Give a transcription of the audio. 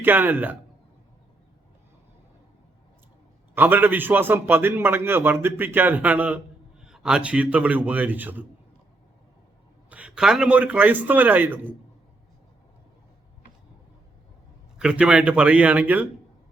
ക്കാനല്ല, അവരുടെ വിശ്വാസം പതിന്മടങ്ങ് വർദ്ധിപ്പിക്കാനാണ് ആ ചീത്തവിളി ഉപകരിച്ചത്. കാരണം അവർ ക്രൈസ്തവരായിരുന്നു. കൃത്യമായിട്ട് പറയുകയാണെങ്കിൽ